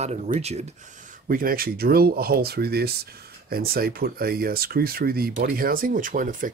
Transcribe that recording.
And rigid, we can actually drill a hole through this and say put a screw through the body housing, which won't affect